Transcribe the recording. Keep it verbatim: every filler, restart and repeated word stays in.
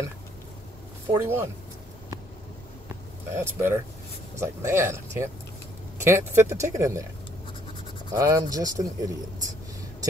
forty-one. That's better. I was like, man, I can't, can't fit the ticket in there. I'm just an idiot.